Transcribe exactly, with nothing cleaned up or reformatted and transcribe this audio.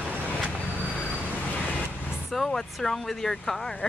So, what's wrong with your car?